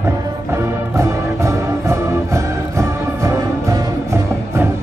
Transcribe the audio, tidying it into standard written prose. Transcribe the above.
(no speech)